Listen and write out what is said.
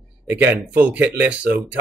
Again, full kit list, so